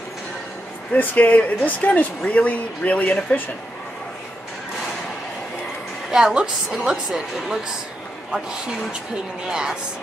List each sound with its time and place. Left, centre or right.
0.9 s speech: left
6.1 s a woman's voice: centre
9.5 s a woman's voice: centre